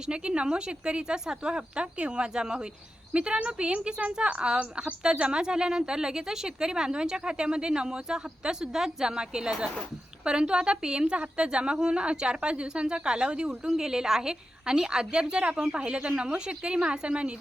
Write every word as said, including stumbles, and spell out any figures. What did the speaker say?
प्रश्न की नमो शेतकरीचा सातवा हप्ता केव्हा जमा होईल? मित्रांनो, पी एम किसानचा अ, हप्ता जमा झाल्यानंतर लगेचच शेतकरी बांधवांच्या खात्यामध्ये नमोचा हप्तासुद्धा जमा केला जातो. परंतु आता पी एमचा हप्ता जमा होऊन अ, चार पाच दिवसांचा कालावधी उलटून गेलेला आहे आणि अद्याप जर आपण पाहिलं तर नमो शेतकरी महासन्मान निधी.